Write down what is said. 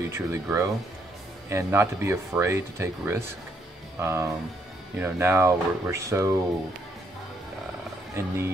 You truly grow, and not to be afraid to take risk. You know, now we're so in need.